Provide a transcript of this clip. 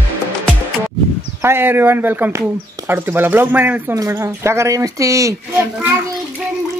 Hi everyone, welcome to Hadoti Wala vlog. My name is Sonu Meena. क्या कर रही है मिष्टी?